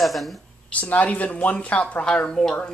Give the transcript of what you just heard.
7, so not even 1 count per higher more.